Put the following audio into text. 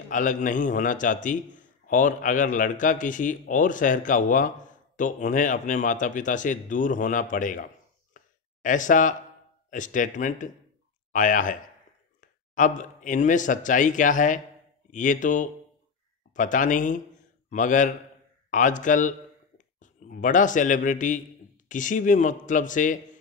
अलग नहीं होना चाहती और अगर लड़का किसी और शहर का हुआ तो उन्हें अपने माता पिता से दूर होना पड़ेगा, ऐसा स्टेटमेंट आया है। अब इनमें सच्चाई क्या है ये तो पता नहीं, मगर आजकल बड़ा सेलिब्रिटी किसी भी मतलब से।